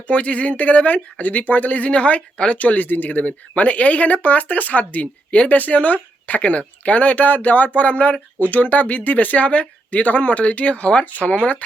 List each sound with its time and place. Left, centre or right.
0.1 s speech: left